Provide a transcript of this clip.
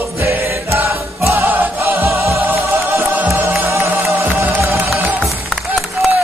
Usted tampoco.